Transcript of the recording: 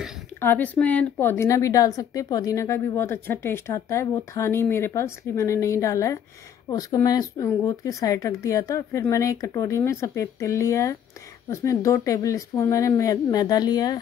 आप इसमें पुदीना भी डाल सकते हैं, पुदीना का भी बहुत अच्छा टेस्ट आता है। वो था नहीं मेरे पास, इसलिए मैंने नहीं डाला है। उसको मैंने गूँथ के साइड रख दिया था। फिर मैंने एक कटोरी में सफ़ेद तिल लिया है, उसमें 2 टेबल स्पून मैंने मैदा लिया है।